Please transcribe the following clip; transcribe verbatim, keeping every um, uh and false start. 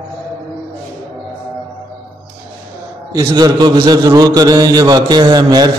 इस घर को विज़िट ज़रूर करें। ये वाक़ है मेहर।